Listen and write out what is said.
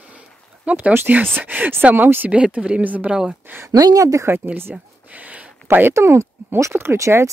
Ну, потому что я сама у себя это время забрала. Но и не отдыхать нельзя. Поэтому муж подключается.